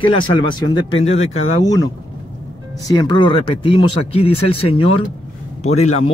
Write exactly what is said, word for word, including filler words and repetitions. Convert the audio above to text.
Que la salvación depende de cada uno. Siempre lo repetimos aquí, dice el Señor, por el amor.